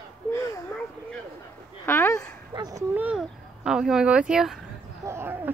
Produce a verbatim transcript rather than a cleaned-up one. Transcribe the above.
No, that's me. Huh? That's me. Oh, you wanna go with you? Yeah.